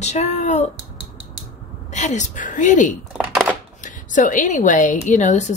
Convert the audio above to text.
Child, that is pretty. So anyway, you know, this is